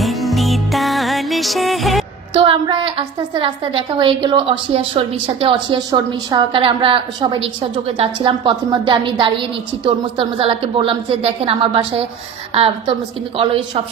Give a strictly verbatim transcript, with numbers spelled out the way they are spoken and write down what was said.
नैनीताल शहर। তো আমরা আস্তে আস্তে রাস্তায় দেখা হয়ে গেল অসিয়া শর্মির সাথে। অসিয়া শর্মি সহকারে আমরা সবাই রিক্সা যোগে যাচ্ছিলাম। পথের মধ্যে আমি দাঁড়িয়ে নিচ্ছি তরমুজ। তরমুজ আলাকে বললাম যে দেখেন, আমার বাসায় আহ, তরমুজ কিন্তু অলওয়েজ সব।